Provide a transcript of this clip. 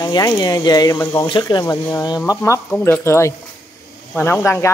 Gắng về mình còn sức mình mấp mấp cũng được rồi, mình không tăng ca.